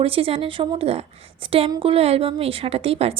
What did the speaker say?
করেছি জানেন সমরদা? স্ট্যাম্পগুলো অ্যালবামে সাঁটাতেই পারছি।